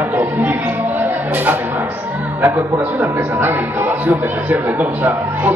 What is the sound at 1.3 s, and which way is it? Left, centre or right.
Speech, right.